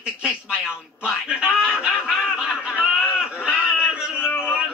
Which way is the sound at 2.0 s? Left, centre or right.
Centre.